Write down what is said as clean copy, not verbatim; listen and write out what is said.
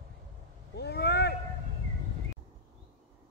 All right.